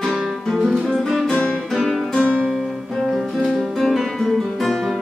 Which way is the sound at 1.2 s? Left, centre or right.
Left.